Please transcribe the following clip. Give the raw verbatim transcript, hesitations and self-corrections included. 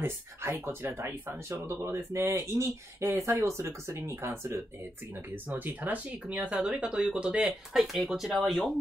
です。はい、こちらだいさん章のところですね。胃に、えー、作用する薬に関する、えー、次の記述のうち正しい組み合わせはどれかということで、はい、えー、こちらはよん